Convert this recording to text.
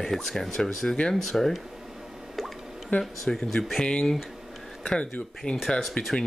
Hitscan services again, sorry. Yeah, so you can do ping, kind of do a ping test between